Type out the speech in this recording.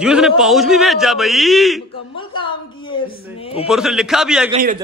जी उसने पाउच भी भेजा भाई, मुकम्मल काम किए इसने। ऊपर से लिखा भी है कहीं।